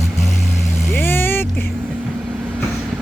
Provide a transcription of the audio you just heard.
อีก